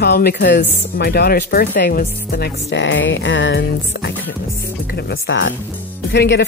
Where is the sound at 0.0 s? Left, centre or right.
Left.